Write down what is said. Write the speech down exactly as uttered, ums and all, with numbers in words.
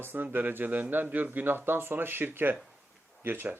Derecelerinden diyor günahtan sonra şirke geçer.